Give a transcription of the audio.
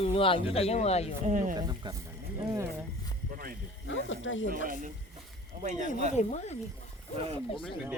ว่าอยู่ก็ยังว่าอยู่ เออ กันน้ำกัน เออ เอาก็จะเห็น เอาไปหยัง บ่ได้มานี่ เออ